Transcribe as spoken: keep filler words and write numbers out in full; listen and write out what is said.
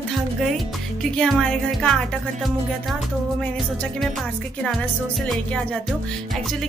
थक गई क्योंकि हमारे घर का आटा ख़त्म हो गया था, तो मैंने सोचा कि मैं पास के किराना स्टोर से लेके आ जाती हूँ। एक्चुअली।